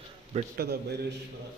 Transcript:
ಬೆಟ್ಟದ ಭೈರೇಶ್ವರ.